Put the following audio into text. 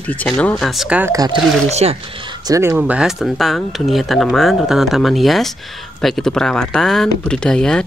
Di channel Aska Garden Indonesia, channel yang membahas tentang dunia tanaman, terutama tanaman hias, baik itu perawatan, budidaya,